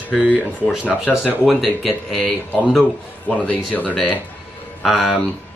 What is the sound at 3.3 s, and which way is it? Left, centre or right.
Speech, centre.